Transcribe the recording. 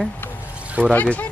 और आगे।